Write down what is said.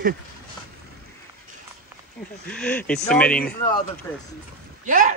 He's submitting. No, other fish. Yeah.